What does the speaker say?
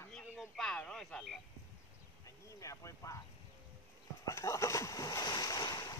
นี่ไปงมปลาเนาะไอ้สัตว์ละ ไอ้นี่แม่ปล่อยปลา